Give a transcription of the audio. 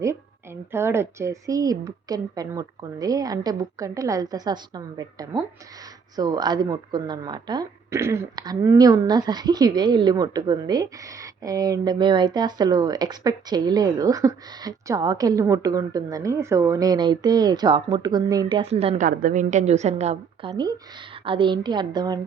And third వచ్చేసి book and pen ముట్టుకుంది. అంటే book అంటే లలిత సహస్రనామం పెట్టాము, సో అది ముట్టుకుందనమాట. అన్నీ ఉన్నా సరే ఇవే వెళ్ళి ముట్టుకుంది. అండ్ మేమైతే అసలు ఎక్స్పెక్ట్ చేయలేదు చాక్ వెళ్ళి ముట్టుకుంటుందని. సో నేనైతే చాక్ ముట్టుకుంది ఏంటి, అసలు దానికి అర్థం ఏంటి అని చూశాను. కానీ అదేంటి అర్థం అంటే.